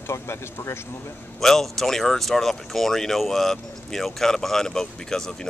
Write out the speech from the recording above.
Talk about his progression a little bit. Well, Tony Hurd started off at corner, kind of behind the boat because of,